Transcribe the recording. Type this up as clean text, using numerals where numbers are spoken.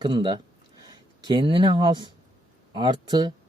Kendine has artı.